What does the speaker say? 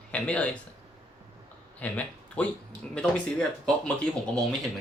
เห็นไหมเอ่ย เห็นไหมอุ้ยไม่ต้องไปซีเรียสเพราะเมื่อกี้ผมก็มองไม่เห็นเหมือน